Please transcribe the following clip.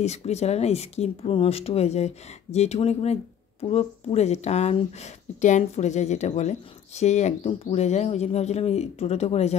Scooty চালালে না skin পুরো নষ্ট হয়ে যায়, যেটুকুনি মানে পুরো পুড়ে যায়, ট্যান পড়ে যায় যেটা বলে, সেই একদম পুড়ে যায়। ওই জন্য ভাবছিলাম টোটোতে করে যাব।